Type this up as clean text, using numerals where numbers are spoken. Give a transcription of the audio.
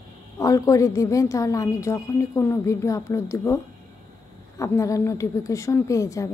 All করে দিবেন, তাহলে আমি যখনই কোনো ভিডিও আপলোড দিব আপনারা নোটিফিকেশন পেয়ে যাবেন।